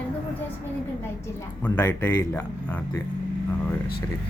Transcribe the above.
മരുന്ന് കുടിച്ച ശേഷം എനിക്ക് ഉണ്ടായിട്ടില്ല. ഉണ്ടായിട്ടേ ഇല്ല. അതെ, ശരി.